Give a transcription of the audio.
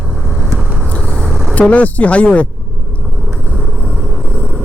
চলে এসছি হাইওয়ে।